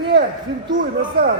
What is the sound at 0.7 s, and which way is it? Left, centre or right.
Speech, right.